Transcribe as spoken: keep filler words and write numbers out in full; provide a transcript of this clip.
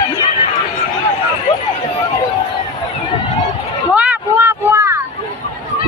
บัวบัวบัว